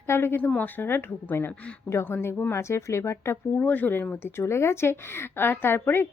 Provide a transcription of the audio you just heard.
তাহলে কিন্তু মশলাটা ঢুকবে না। যখন দেখবো মাছের ফ্লেভারটা পুরো ঝোলের মধ্যে চলে গেছে, আর তারপরে।